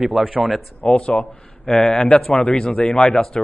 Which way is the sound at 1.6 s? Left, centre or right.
Left.